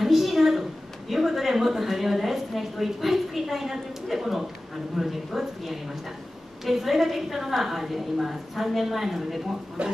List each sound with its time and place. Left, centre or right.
0.0 s a woman's voice: centre
9.8 s a man's voice: right